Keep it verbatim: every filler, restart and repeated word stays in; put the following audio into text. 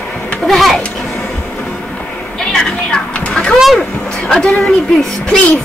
What the heck? I can't. I don't have any boosts. Please.